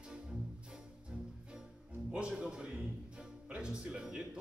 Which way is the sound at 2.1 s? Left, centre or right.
Centre.